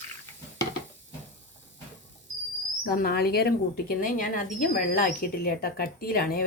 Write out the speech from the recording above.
ഇതാ നാളികേരം കൂട്ടിക്കുന്നത്. ഞാൻ അധികം വെള്ളമാക്കിയിട്ടില്ല കേട്ടോ, കട്ടിയിലാണേ.